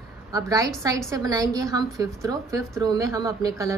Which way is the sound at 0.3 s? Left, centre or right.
Centre.